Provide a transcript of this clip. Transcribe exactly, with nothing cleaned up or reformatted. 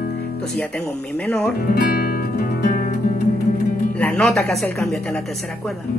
Entonces ya tengo mi menor. La nota que hace el cambio está en la tercera cuerda.